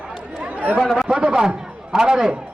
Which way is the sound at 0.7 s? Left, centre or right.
Centre.